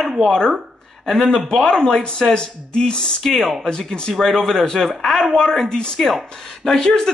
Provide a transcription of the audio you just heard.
Water, and then the bottom light says descale, as you can see right over there. So you have add water and descale. Now here's the